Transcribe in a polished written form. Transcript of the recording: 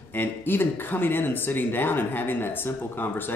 And even coming in and sitting down and having that simple conversation.